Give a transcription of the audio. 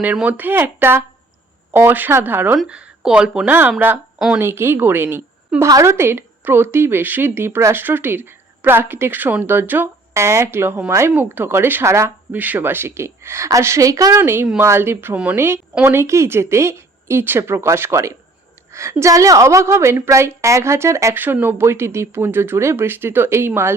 মনের মধ্যে একটা অসাধারণ কল্পনা আমরা অনেকেই গড়ে নিই। ভারতের প্রতিবেশী দ্বীপরাষ্ট্রটির প্রাকৃতিক সৌন্দর্য এক লহমায় মুগ্ধ করে সারা বিশ্ববাসীকে। আর সেই কারণেই মালদ্বীপ ভ্রমণে অনেকেই যেতে ইচ্ছে প্রকাশ করে। জানলে অবাক হবেন, প্রায় 1190টি দ্বীপপুঞ্জ জুড়ে বিস্তৃত এই।